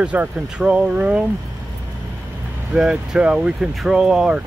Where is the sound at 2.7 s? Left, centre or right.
Centre.